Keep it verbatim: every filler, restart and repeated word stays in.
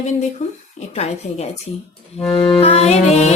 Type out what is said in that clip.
দেখুন, একটু আয় হয়ে গেছি। আয় রে।